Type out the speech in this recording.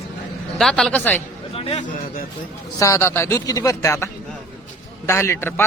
दाताला कसं आहे? सहा दात आहे. दूध किती भरतंय आता? 10 लिटर.